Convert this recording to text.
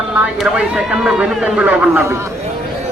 20 సెకండ్లు వెనుకంజలో ఉన్నవి.